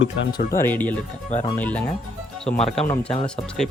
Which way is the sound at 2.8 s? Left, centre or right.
Centre.